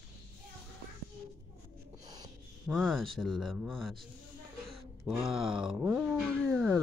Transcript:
মাশাআল্লাহ মাশাআল্লাহ, ওয়াও।